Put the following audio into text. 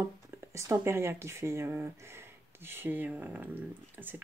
Stamperia qui fait cette